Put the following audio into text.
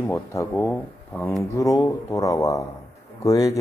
못하고 방주로 돌아와 그에게.